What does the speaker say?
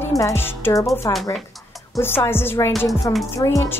Mesh durable fabric with sizes ranging from 3 inches